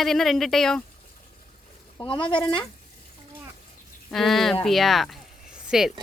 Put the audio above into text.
அது என்ன ரெண்டு டையும்? உங்கள் அம்மா பேர் என்ன? ஆ, பியா. சரி.